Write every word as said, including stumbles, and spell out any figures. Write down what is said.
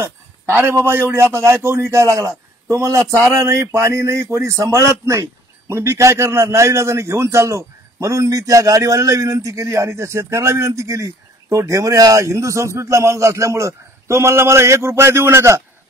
का रे बाबा, एवढी आता गाय कोण विकायला लागला? तो म्हणला, चारा नाही, पाणी नाही, कोणी सांभाळत नाही, म्हणून मी काय करणार, नाईलाजाने घेऊन चाललो. म्हणून मी त्या गाडीवाल्याला विनंती केली आणि त्या शेतकऱ्याला विनंती केली. तो ढेमरे हा हिंदू संस्कृतीतला माणूस असल्यामुळं तो म्हणला, मला एक रुपया देऊ नका.